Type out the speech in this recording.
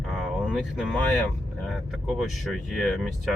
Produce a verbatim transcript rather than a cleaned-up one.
А у них немає е, такого, що є місця.